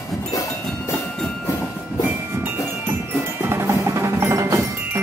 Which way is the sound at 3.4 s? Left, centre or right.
Right.